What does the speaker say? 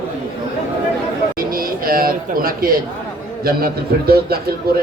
তিনি ওনাকে জান্নাতুল ফিরদৌস দাখিল করে।